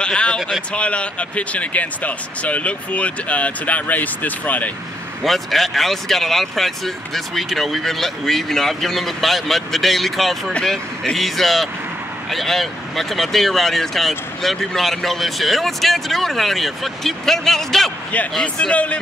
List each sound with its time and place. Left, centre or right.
0.0 s speech: centre
5.2 s speech: centre
18.4 s speech: centre